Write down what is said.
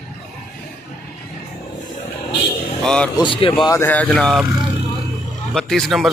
और उसके बाद है जनाब 32 नंबर।